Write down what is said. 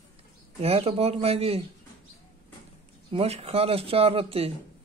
यह है तो बहुत महंगी। मुश्क खालिस 4 रत्ती।